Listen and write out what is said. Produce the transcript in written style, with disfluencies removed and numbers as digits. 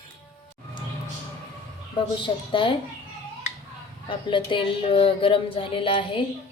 बघू शकताय, आपलं तेल गरम झालेलं आहे.